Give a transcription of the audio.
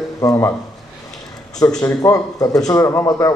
Το όνομά του. Στο εξωτερικό, τα περισσότερα ονόματα.